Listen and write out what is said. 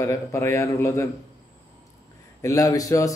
പറയാനുള്ളത്. എല്ലാ വിശ്വാസ